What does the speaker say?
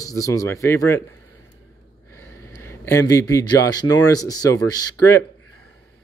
This one's my favorite. MVP Josh Norris, silver script.